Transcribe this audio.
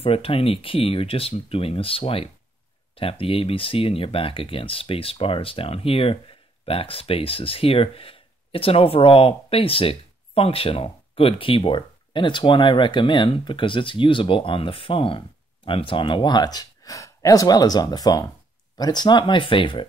For a tiny key, you're just doing a swipe. Tap the ABC and you're back again. Space bars down here, backspace is here. It's an overall basic, functional, good keyboard. And it's one I recommend because it's usable on the phone. It's on the watch, as well as on the phone. But it's not my favorite.